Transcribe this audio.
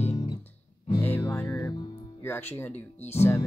A minor, you're actually going to do E7.